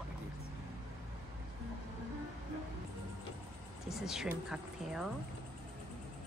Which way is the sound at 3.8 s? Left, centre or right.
Centre.